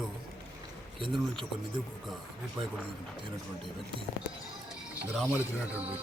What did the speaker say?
కేంద్రం నుంచి ఒక నిధి, ఒక రూపాయి కూడా తీయనటువంటి వ్యక్తి, గ్రామాలు తిరిగినటువంటి వ్యక్తి.